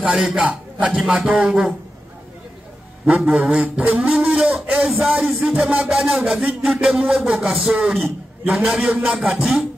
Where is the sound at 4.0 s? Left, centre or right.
Centre.